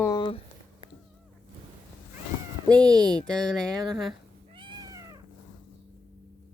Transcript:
นี่เจอแล้วนะคะ